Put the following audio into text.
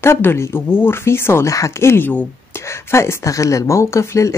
تبدو الأمور في صالحك اليوم، فاستغل الموقف.